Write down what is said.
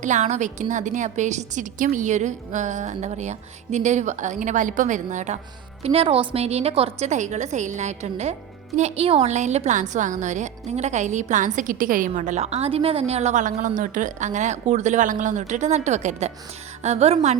ലാണോ വെക്കുന്നത് അതിനെ അപേക്ഷിച്ചിരിക്കും ഈ ഒരു എന്താ പറയുക ഇതിന്റെ ഒരു ഇങ്ങനെ വലിപ്പം വരുന്നത് കേട്ടോ. പിന്നെ റോസ്മേരീന്റെ കുറച്ച് തൈകൾ സെയിലിനായിട്ടുണ്ട്. പിന്നെ ഈ ഓൺലൈനിൽ പ്ലാന്റ്സ് വാങ്ങുന്നവർ നിങ്ങളുടെ കയ്യിൽ ഈ പ്ലാന്റ്സ് കിട്ടി കഴിയുമ്പോണ്ടല്ലോ ആദ്യമേ തന്നെയുള്ള വളങ്ങളൊന്നും ഇട്ട് അങ്ങനെ കൂടുതൽ വളങ്ങളൊന്നും ഇട്ടിട്ട് നട്ട് വെക്കരുത്. വെറും മണ്ണ്.